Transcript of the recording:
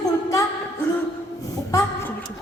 볼까? 은우 오빠?